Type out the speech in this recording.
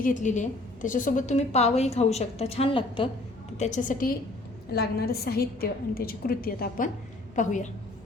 घेतलेली आहे. त्याच्यासोबत तुम्ही पावही खाऊ शकता, छान लागतं. तर त्याच्यासाठी लागणारं साहित्य आणि त्याची कृती आता आपण पाहूया.